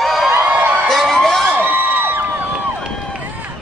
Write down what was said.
There you go.